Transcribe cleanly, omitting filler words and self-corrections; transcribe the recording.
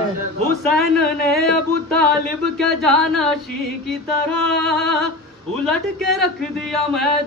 हुसैन ने अबू तालिब के जानाशी की तरह उलट के रख दिया मैं।